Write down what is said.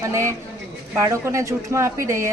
અને બાળકોને જૂથમાં આપી દઈએ.